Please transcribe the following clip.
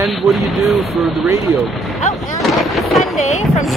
And what do you do for the radio? Oh, and every Sunday from